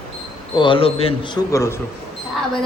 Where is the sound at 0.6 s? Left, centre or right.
Centre.